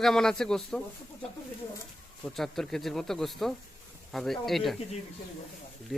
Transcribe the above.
কেমন আছে গোস্ত? 75 কেজির মতো গোস্ত হবে এইটা। কেজি।